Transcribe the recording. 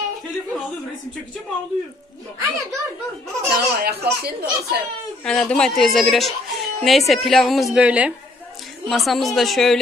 Telefon alıyorum, resim çekeceğim, ağlıyor. Anne dur dur dur. Tamam, yaklaşayım da o sen. Она думает, ты ее заберешь. Neyse, pilavımız böyle. Masamız da şöyle.